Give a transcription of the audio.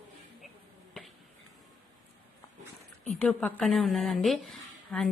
ఇటు పక్కనే ఉన్నదండి.